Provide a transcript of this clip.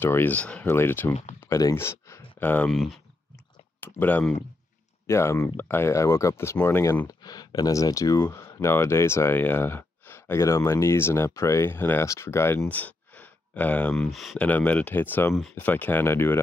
Stories related to weddings. But I woke up this morning and as I do nowadays, I get on my knees and I pray and I ask for guidance. And I meditate some. If I can, I do it.